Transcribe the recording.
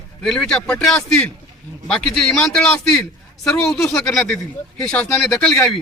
रेल्वेच्या पटऱ्या असतील, बाकीचे विमानतळ असतील, सर्व उद्ध्वस्त करण्यात येतील. हे शासनाने दखल घ्यावी.